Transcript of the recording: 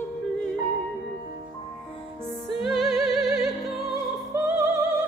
Cet enfant.